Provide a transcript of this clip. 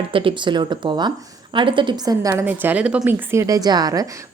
അടുത്ത ടിപ്സിലോട്ട് പോവാം. അടുത്ത ടിപ്സ് എന്താണെന്ന് വെച്ചാൽ, ഇതിപ്പോൾ മിക്സിയുടെ ജാറ്.